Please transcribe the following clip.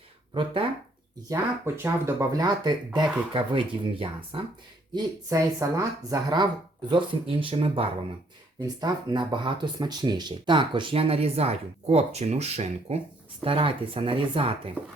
Проте я почав додавати декілька видів м'яса, і цей салат заграв зовсім іншими барвами. Він став набагато смачніший. Також я нарізаю копчену шинку. Старайтеся нарізати.